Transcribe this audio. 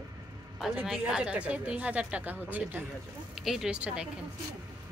পাজামায় কাজ আছে, 2000 টাকা হচ্ছে এটা। এই ড্রেসটা দেখেন।